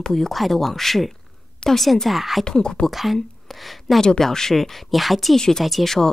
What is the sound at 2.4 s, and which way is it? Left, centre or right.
Speech, centre.